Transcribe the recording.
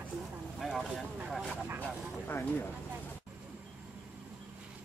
ไม่เอาไปนั้นทำไม่ได้ นี่เหรอ?